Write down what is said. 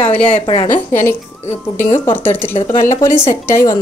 രാവിലെ ആയപ്പോഴാണ് ഞാൻ ഈ പുഡിങ് പുറത്തെടുത്തിട്ടുള്ളത്. അപ്പോൾ നല്ലപോലെ സെറ്റായി.